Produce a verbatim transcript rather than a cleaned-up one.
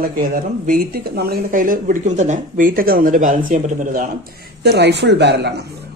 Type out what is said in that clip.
കാരണം വെയിറ്റ് നമ്മളിങ്ങനെ കയ്യിൽ പിടിക്കുമ്പോൾ തന്നെ വെയിറ്റ് ഒക്കെ നന്നായിട്ട് ബാലൻസ് ചെയ്യാൻ പറ്റുന്ന ഒരു ഇതാണ്. ഇത് റൈഫിൾ ബാരലാണ്.